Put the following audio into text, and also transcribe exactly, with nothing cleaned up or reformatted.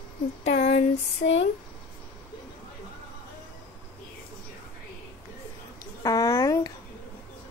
Dancing and.